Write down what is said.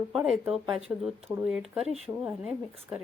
પડે તો પાછું દૂધ થોડું એડ કરીશું અને મિક્સ કરીશું.